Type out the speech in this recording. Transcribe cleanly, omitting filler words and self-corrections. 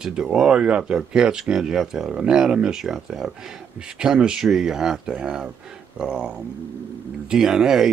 To do. Oh, you have to have CAT scans, you have to have anatomists, you have to have chemistry, you have to have DNA.